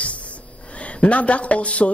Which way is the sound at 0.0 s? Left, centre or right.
Left.